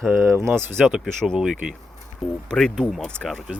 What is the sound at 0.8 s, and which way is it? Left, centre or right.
Speech, centre.